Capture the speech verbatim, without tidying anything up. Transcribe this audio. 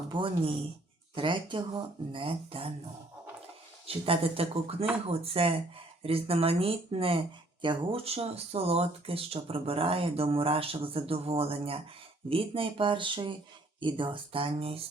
Або ні, третього не дано. Читати таку книгу – це різноманітне, тягучо солодке, що пробирає до мурашок задоволення від найпершої і до останньої.